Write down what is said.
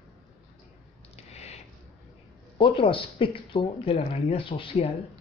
Otro aspecto de la realidad social